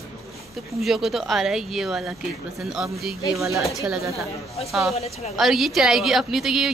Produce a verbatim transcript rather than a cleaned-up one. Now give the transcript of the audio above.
तो पूजा को तो आ रहा है ये वाला केक पसंद और मुझे ये वाला अच्छा लगा था। हाँ, और ये चलाएगी अपनी तो ये।